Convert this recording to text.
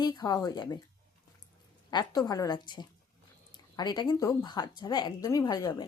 খাওয়া হয়ে যাবে, এত ভালো লাগছে। আর এটা কিন্তু ভাত ছাড়া একদমই ভালো যাবে না।